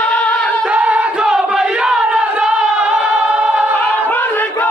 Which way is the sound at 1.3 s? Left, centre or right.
Centre.